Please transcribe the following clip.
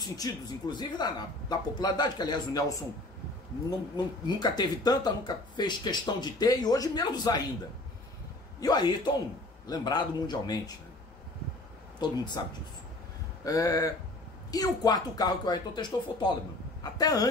Sentidos, inclusive da popularidade, que aliás o Nelson nunca teve tanta, nunca fez questão de ter, e hoje menos ainda. E o Ayrton, lembrado mundialmente, né? Todo mundo sabe disso. E o quarto carro que o Ayrton testou foi o Toleman. Até antes.